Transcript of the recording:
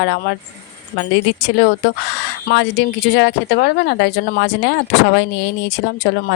আর আমার মানে দিদির ছেলে, ও তো মাছ ডিম কিছু ছাড়া খেতে পারবে না, তাই জন্য মাছ নেওয়া তো সবাই নিয়েই নিয়েছিলাম। চলো।